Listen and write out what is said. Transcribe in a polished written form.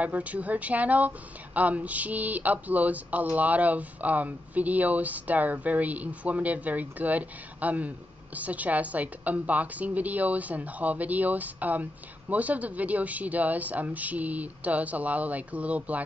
To her channel. She uploads a lot of videos that are very informative, very good, such as like unboxing videos and haul videos. Most of the videos she does a lot of like little black